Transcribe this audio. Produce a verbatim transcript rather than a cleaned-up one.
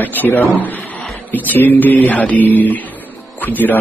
Akira. Ikindi hari kugira.